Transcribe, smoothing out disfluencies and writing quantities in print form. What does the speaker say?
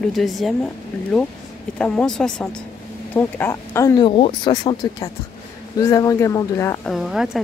Le deuxième lot est à moins 60, donc à 1,64 €. Nous avons également de la